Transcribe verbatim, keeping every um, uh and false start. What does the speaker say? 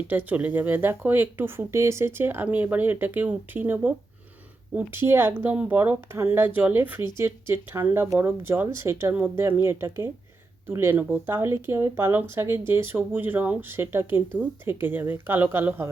এটা চলে যাবে। দেখো একটু ফুটে এসেছে, আমি এবারে এটাকে উঠিয়ে নেব। উঠিয়ে একদম বরফ ঠান্ডা জলে, ফ্রিজের যে ঠান্ডা বরফ জল সেটার মধ্যে আমি এটাকে তুলে নেব। তাহলে কী হবে, পালং শাকের যে সবুজ রং সেটা কিন্তু থেকে যাবে, কালো কালো হবে।